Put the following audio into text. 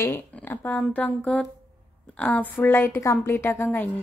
അപ്പോൾ അത് നമുക്ക് ഫുള്ളായിട്ട് കംപ്ലീറ്റ് ആക്കാൻ കഴിഞ്ഞു.